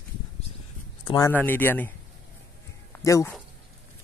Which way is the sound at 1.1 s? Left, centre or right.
Centre.